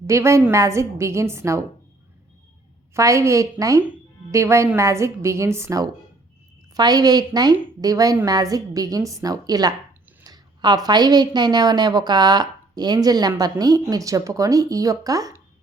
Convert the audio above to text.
Divine magic begins now. 589 divine magic begins now. 589 divine magic begins now. ఇలా ఆ 589 అనే ఒక ఏంజల్ నెంబర్ని మీరు చెప్పుకొని ఈ యొక్క